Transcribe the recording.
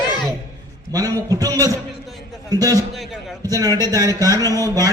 మనము కుటుంబ సభ్యులతో ఇంత సంతోషంగా ఇక్కడ గడుపుతున్నామంటే దానికి కారణము.